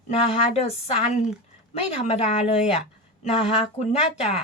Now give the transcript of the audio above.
นะคะ The Sun ไม่ธรรมดาเลยอะนะคะคุณน่าจะ